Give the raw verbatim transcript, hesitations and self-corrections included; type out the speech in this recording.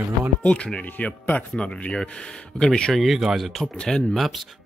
Everyone, Ultra Nerdy here, back with another video. I'm going to be showing you guys the top ten maps.